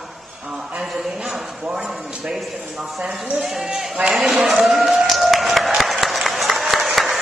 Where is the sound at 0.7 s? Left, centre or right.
Centre.